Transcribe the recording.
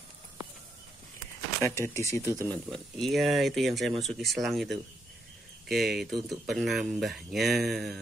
Ada di situ teman-teman. Iya, itu yang saya masuki selang itu. Oke, itu untuk penambahnya.